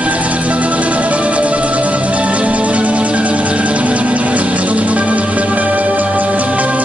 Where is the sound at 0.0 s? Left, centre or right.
Right.